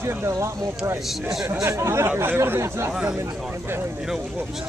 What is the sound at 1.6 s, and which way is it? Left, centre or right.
Speech, right.